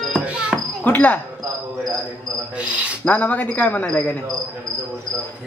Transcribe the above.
कुठला? नाना बघा ती काय म्हणायला का नाही.